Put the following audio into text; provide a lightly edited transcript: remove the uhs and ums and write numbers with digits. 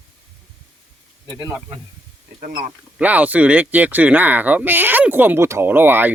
เดี๋ยวจะน็อตมัน ไอ้ต้นน็อต ลาวซื้อเหล็กเจ๊กซื้อนาเขา แม่นความผู้เฒ่าละว่า